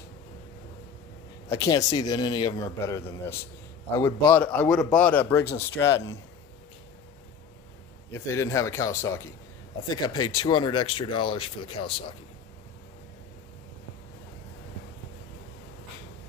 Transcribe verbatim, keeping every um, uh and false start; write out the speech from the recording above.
I can't see that any of them are better than this. I would bought I would have bought a Briggs and Stratton if they didn't have a Kawasaki. I think I paid two hundred extra dollars for the Kawasaki.